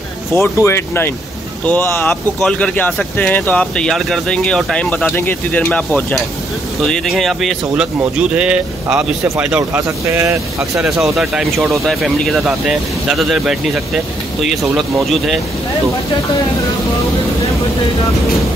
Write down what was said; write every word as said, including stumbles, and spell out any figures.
Four two eight nine. तो आपको call करके आ सकते हैं, तो आप तैयार कर देंगे और टाइम बता देंगे, इतनी देर में आप पहुंच जाएं। तो ये देखें, यहाँ पे ये सहूलत मौजूद है, आप इससे फ़ायदा उठा सकते हैं। अक्सर ऐसा होता है टाइम शॉर्ट होता है, फैमिली के साथ आते हैं, ज़्यादा देर बैठ नहीं सकते, तो ये सहूलत मौजूद है। तो बच जाता है, अगर आप आओगे तो टाइम बच जाएगा आपको।